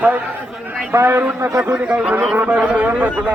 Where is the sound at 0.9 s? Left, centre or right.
Right.